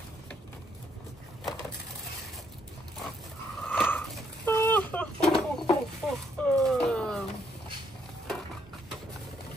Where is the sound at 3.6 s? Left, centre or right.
Centre.